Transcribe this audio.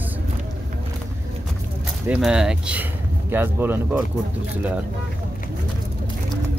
Demak, gaz baloni bor, ko'rib turibsizlar.